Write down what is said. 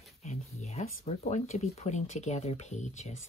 And yes, we're going to be putting together pages.